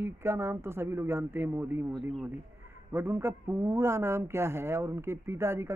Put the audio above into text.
का नाम तो सभी लोग जानते हैं, मोदी मोदी मोदी, बट उनका पूरा नाम क्या है और उनके पिताजी का।